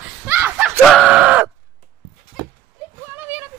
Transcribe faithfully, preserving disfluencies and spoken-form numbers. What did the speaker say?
Älä vielä.